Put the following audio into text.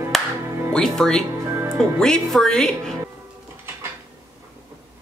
We free. We free.